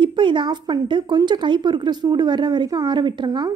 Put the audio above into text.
இப்போ இதை ஆஃப் பண்ணிட்டு கொஞ்சம் கை பொறுக்கிற சூடு வர்ற வரைக்கும் ஆற விட்டுறலாம்.